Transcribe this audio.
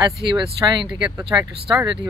As he was trying to get the tractor started, he